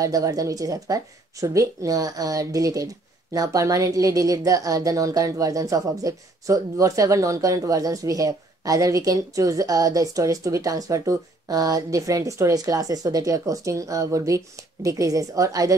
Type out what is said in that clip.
The version which is expired should be deleted. Now permanently delete the noncurrent versions of object. So whatsoever non-current versions we have, either we can choose the storage to be transferred to different storage classes so that your costing would be decreases, or either